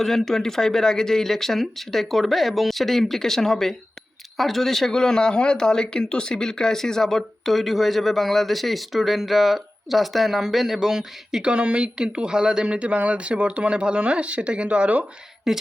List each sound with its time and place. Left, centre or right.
0.0 s speech: centre
11.5 s speech: right
15.5 s speech: centre